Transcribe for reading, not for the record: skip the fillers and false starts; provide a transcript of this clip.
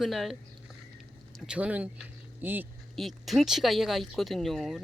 그날 저는 이 등치가 얘가 있거든요.